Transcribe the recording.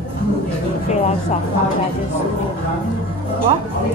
Okay, lasa. What?